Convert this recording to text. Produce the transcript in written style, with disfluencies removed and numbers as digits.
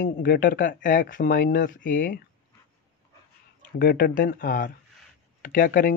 Greater का x minus a greater than r, तो क्या करेंगे?